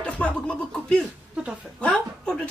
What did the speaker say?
Daf maa bëgg, ma bëgg ko pire. Tout à fait. Waaw, loolu.